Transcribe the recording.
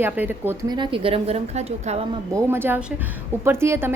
આપણે કોથમીર નાખી ગરમ ગરમ ખાજો, ખાવામાં બહુ મજા આવશે. ઉપરથી એ તમે.